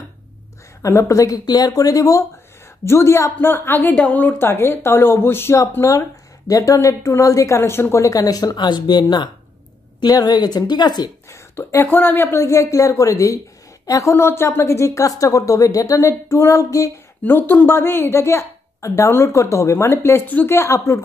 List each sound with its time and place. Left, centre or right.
0.8 s a woman's voice: left
1.4 s speech: left
2.8 s a woman's voice: left
3.3 s speech: left
5.8 s a woman's voice: left
9.9 s a woman's voice: left
11.2 s speech: left
12.4 s a woman's voice: left
14.1 s a woman's voice: left
17.2 s a woman's voice: left